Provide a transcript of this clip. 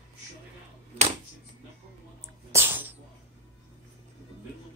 Shutting out the nation's number one offense so far. In the middle of